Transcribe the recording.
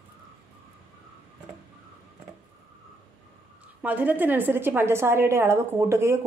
മധുരത്തിനനുസരിച്ച് പഞ്ചസാരയുടെ അളവ് കൂട്ടുകയോ